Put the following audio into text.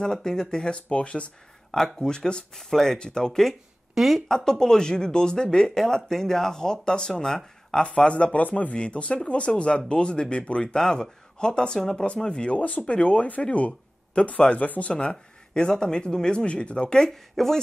Ela tende a ter respostas acústicas flat, tá ok? E a topologia de 12 dB, ela tende a rotacionar a fase da próxima via. Então, sempre que você usar 12 dB por oitava, rotaciona a próxima via, ou a superior ou a inferior. Tanto faz, vai funcionar exatamente do mesmo jeito, tá ok? Eu vou